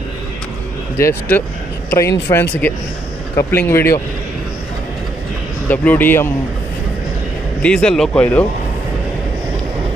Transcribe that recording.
Just train ಫ್ಯಾನ್ಸ್ಗೆ coupling video. WDM diesel loco ಇದು.